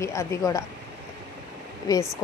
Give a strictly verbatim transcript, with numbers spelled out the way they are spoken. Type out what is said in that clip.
అది కూడా వేసుకో.